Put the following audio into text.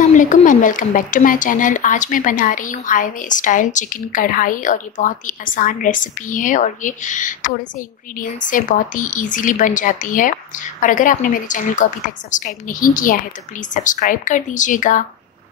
अस्सलाम and welcome back to my channel. आज मैं बना रही हूँ highway style chicken कढ़ाई और ये बहुत ही आसान रेसिपी है और ये थोड़े से इंग्रेडिएंट्स से बहुत ही इजीली बन जाती है। और अगर आपने मेरे चैनल को अभी तक सब्सक्राइब नहीं किया है तो प्लीज़ सब्सक्राइब कर दीजिएगा।